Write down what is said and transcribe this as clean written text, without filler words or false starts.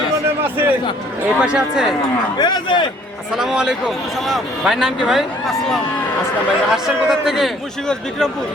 এই পাশে আছে। আসসালামু আলাইকুম। ভাইয়ের নাম কি ভাই? আসলাম। আসলাম ভাই, আসছেন কোথা থেকে? মুন্সিগঞ্জ বিক্রমপুর।